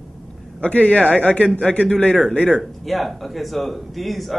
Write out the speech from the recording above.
Okay, yeah, I can do later. Later. Yeah, okay, so these are.